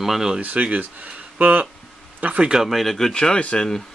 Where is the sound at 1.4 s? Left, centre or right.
Right.